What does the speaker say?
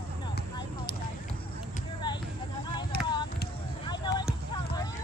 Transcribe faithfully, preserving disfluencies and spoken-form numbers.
No, I apologize. You're right. I'm wrong. I know I can count.